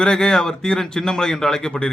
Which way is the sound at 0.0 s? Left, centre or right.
Centre.